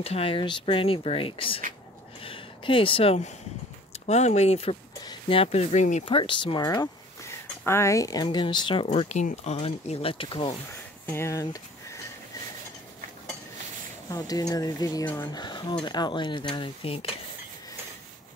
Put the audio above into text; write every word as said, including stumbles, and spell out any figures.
Tires, brand new brakes. Okay, so while I'm waiting for Napa to bring me parts tomorrow, I am gonna start working on electrical, and I'll do another video on all the outline of that, I think.